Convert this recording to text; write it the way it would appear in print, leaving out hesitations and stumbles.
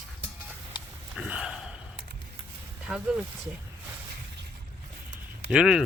다 그렇지. 얘는.